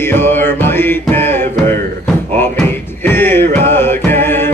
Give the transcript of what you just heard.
Or might never all meet here again.